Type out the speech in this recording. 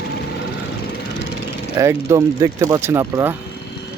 একদম দেখতে পাচ্ছেন আপনারা।